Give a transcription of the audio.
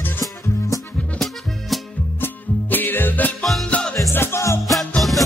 Y desde el fondo de esa copa tú te